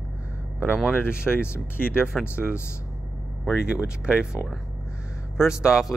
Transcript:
But I wanted to show you some key differences where you get what you pay for. First off,